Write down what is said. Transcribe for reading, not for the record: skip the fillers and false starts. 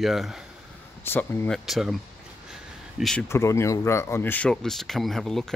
Something that you should put on your short list to come and have a look